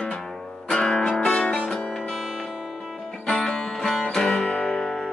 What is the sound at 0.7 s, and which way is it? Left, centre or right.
Music, centre.